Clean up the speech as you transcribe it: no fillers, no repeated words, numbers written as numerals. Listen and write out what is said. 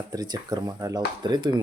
रात्री चक्कर मारायला होत रे तुम्ही.